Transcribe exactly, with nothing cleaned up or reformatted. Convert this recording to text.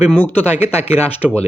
মুক্ত থাকে তাকে রাষ্ট্র বলে।